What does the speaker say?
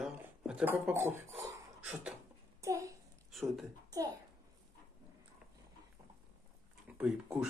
А це папа кофе. Що там? Що ти? Пий, кушай.